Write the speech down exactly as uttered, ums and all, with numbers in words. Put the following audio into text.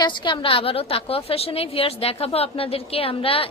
আজকে আমরা আবারও তাকওয়া ফ্যাশনে ভিউয়ার্স দেখাবো আপনাদেরকে আমরা।